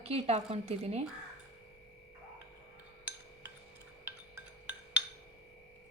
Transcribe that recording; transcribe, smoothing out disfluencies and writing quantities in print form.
ಅಕ್ಕಿ ಹಿಟ್ಟು ಹಾಕ್ಕೊತಿದ್ದೀನಿ.